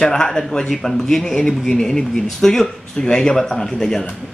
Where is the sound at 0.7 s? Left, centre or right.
Centre.